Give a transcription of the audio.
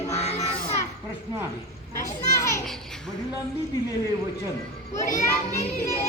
प्रश्न आहे. वडिलांनी दिलेले वचन. वडिलांनी.